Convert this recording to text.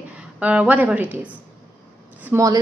Whatever it is, smallest.